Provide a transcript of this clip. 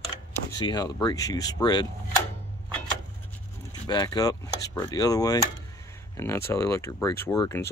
You see how the brake shoes spread. If you back up, they spread the other way, and that's how the electric brakes work. And it's